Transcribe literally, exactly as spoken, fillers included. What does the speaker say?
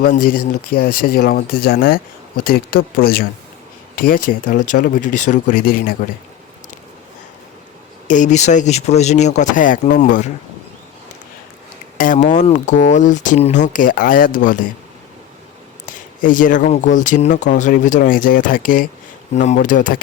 জিনিস লুকিয়ে আছে যেগুলো আমাদের জানা অতিরিক্ত প্রয়োজন। ঠিক আছে, তাহলে চলো ভিডিওটি শুরু করি দেরি না করে। এই বিষয়ে কিছু প্রয়োজনীয় কথা। এক নম্বর, এমন গোল চিহ্নকে আয়াত বলে। এই যেরকম গোল চিহ্ন কনসোলের ভিতরে অনেক জায়গায় থাকে, নম্বর দেওয়া থাকে।